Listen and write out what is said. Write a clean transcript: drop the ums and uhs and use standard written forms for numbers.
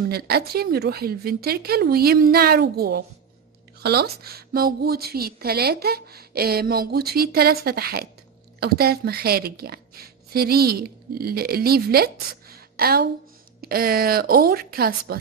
من ال atrium يروح لل ventricle ويمنع رجوعه. خلاص، موجود فيه ثلاث فتحات أو ثلاث مخارج، يعني 3 leaflet أو or cusps.